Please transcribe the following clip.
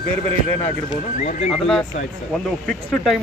ಬೇರೆ ಬೇರೆ ಇದೇನಾಗಿರ್ಬೋದು, ಅದನ್ನ ಒಂದು ಫಿಕ್ಸ್ಡ್ ಟೈಮ್.